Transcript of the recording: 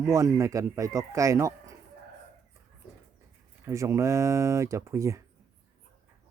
Muaj na kas pais tau kaij no. Zoo na cov phooj ywg.